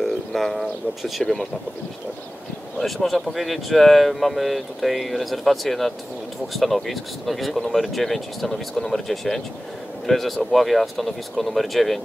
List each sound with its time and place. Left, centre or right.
0.0 s bird: centre
2.8 s speech: centre